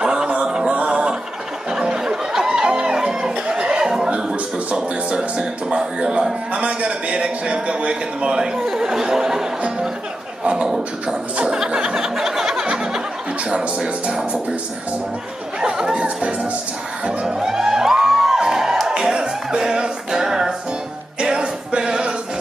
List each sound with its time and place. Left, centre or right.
0.0 s a sound: centre
0.8 s music: right
6.5 s a sound: right
7.4 s speech: right
8.7 s chatter: centre
10.4 s a sound: right
11.3 s music: right
13.5 s speech: right
15.6 s speech: right
17.4 s music: centre